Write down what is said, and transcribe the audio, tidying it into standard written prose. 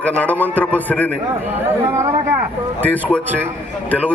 ఒక నడమంత్రపు సిరిని తీసుకొచ్చి తెలుగు.